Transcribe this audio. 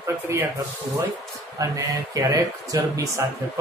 પ્રક્રિયા કરતું હોય અને ક્યારેક ચરબી સાથે.